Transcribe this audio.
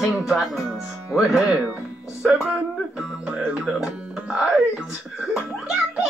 Buttons. Woohoo! 7 and 8.